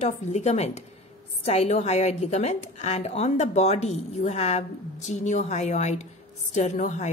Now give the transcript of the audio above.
Of ligament, stylohyoid ligament, and on the body you have geniohyoid, sternohyoid.